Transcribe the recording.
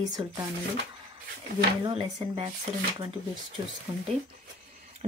సుల్తానులు. దీనిలో lesson back side ఉన్నటువంటి bits చూసుకుంటే.